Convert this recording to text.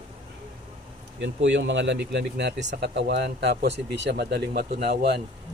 Yun po yung mga lamig-lamig natin sa katawan, tapos hindi siya madaling matunawan.